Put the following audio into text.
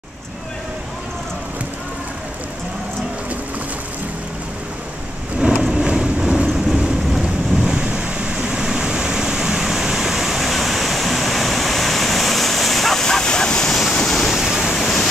(no speech)